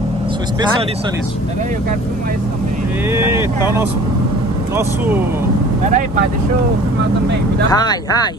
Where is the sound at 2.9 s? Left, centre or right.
Centre.